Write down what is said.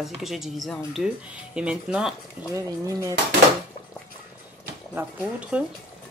Que j'ai divisé en deux. Et maintenant, je vais venir mettre la poudre.